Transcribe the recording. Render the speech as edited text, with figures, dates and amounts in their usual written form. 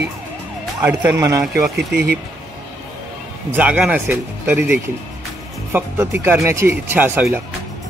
अडचण म्हणा किंवा कितीही जागा नसेल तरी देखील फक्त ती करण्याची इच्छा असावी लागते.